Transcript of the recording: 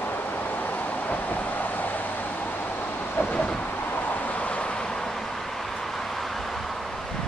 (no speech)